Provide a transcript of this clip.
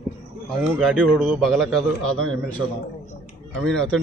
ಅವು ಗಾಡಿ ಹೊಡೆದು ಬಗಲಕ್ಕದು ಆದ MLC ಅದಾವ. ಅವಿನ.